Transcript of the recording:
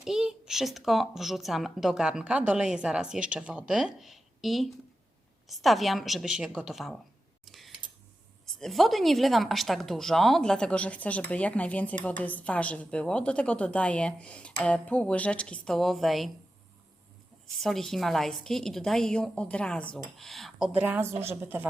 I wszystko wrzucam do garnka, doleję zaraz jeszcze wody i wstawiam, żeby się gotowało. Wody nie wlewam aż tak dużo, dlatego że chcę, żeby jak najwięcej wody z warzyw było. Do tego dodaję pół łyżeczki stołowej soli himalajskiej i dodaję ją od razu. Od razu, żeby te